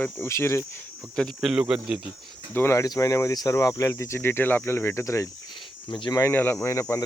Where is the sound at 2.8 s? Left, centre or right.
Left.